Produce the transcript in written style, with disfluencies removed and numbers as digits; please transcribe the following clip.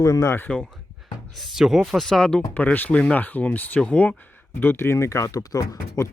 Нахил з цього фасаду, перейшли нахилом з цього до трійника. Тобто от.